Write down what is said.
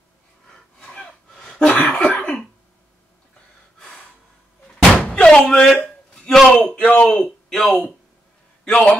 Yo, man. Yo. Yo, I'm